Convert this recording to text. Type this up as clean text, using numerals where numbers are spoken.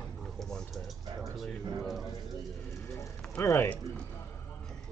Hold on to that calculator. All right.